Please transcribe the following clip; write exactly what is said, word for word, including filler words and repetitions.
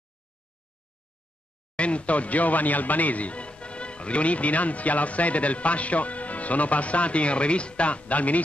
Giovani albanesi, riuniti dinanzi alla sede del fascio, sono passati in rivista dal ministro.